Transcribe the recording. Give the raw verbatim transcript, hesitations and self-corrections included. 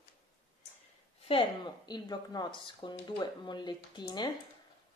Fermo il block notes con due mollettine.